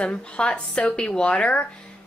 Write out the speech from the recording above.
Some hot soapy water.